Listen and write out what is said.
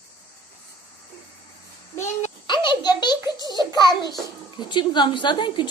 Benim anne göbeği küçücük kalmış. Küçük mü kalmış? Zaten küçük.